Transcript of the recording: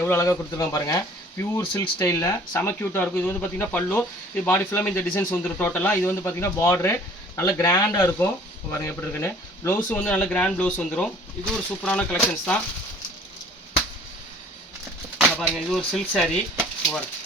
எவ்வளோ அழகாக கொடுத்துருக்காங்க பாருங்க. பியூர் சில்க் ஸ்டைலில் செம க்யூட்டாக இருக்கும். இது வந்து பார்த்தீங்கன்னா பல்லு. இது பாடி ஃபுல்லாமே இந்த டிசைன்ஸ் வந்துடும் டோட்டலாக. இது வந்து பார்த்தீங்கன்னா பார்டரு நல்லா கிராண்டாக இருக்கும். பாருங்க எப்படி இருக்குன்னு. ப்ளவுஸ் வந்து நல்ல கிராண்ட் ப்ளவுஸ் வந்துடும். இது ஒரு சூப்பரான கலெக்ஷன்ஸ் தான். இங்க பாருங்க, இது ஒரு சில்க் saree. பாருங்க.